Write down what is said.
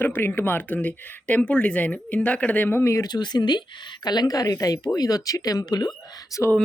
Print మారుతుంది. Temple design ఇందాకడదేమో మీరు చూసింది కలంకారీ టైపు, ఇది వచ్చి టెంపుల్. సో.